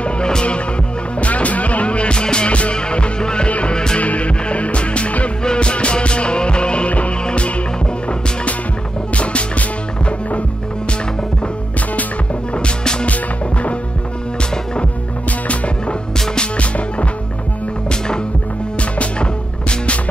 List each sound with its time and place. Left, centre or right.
0.3 s music: left
1.2 s music: left
3.4 s music: left
3.7 s music: left
4.0 s music: left
5.4 s music: left
9.1 s music: left
13.0 s music: left
15.2 s music: left
17.8 s music: left